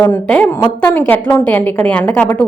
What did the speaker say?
ఉంటే మొత్తం ఇంకెట్లా ఉంటాయండి ఇక్కడ ఎండ కాబట్టి.